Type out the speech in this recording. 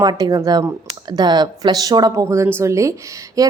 மாட்டேங்குது, அந்த ஃப்ளஷோட போகுதுன்னு சொல்லி.